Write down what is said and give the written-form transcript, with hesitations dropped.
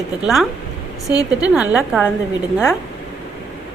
சேர்த்துக்கலாம். சேர்த்துட்டு நல்லா கலந்து விடுங்க.